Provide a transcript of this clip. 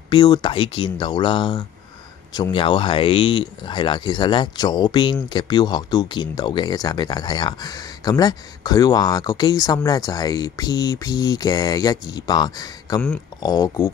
錶底見到啦，仲有喺係啦，其實呢左邊嘅錶殼都見到嘅，一陣俾大家睇下。咁呢，佢話個機芯呢就係 PP 嘅128，咁我估。